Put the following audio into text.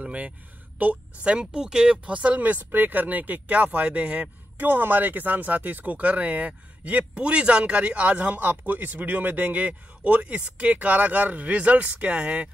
में। तो शैम्पू के फसल में स्प्रे करने के क्या फायदे हैं, क्यों हमारे किसान साथी इसको कर रहे हैं, ये पूरी जानकारी आज हम आपको इस वीडियो में देंगे और इसके कारागार रिजल्ट्स क्या हैं।